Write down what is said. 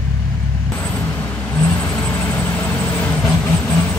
(no speech)